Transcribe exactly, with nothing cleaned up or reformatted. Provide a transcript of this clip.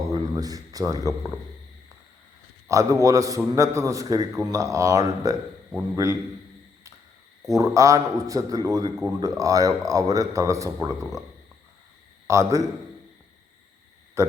നിന്ന് ശിക്ഷ നൽകപ്പെടും. അതുപോലെ സുന്നത്ത് നിസ്കരിക്കുന്ന ആളുടെ മുൻപിൽ ഖുർആൻ ഉച്ചത്തിൽ ഓതിക്കൊണ്ട് ആയ അവരെ തടസ്സപ്പെടുത്തുക, അത്.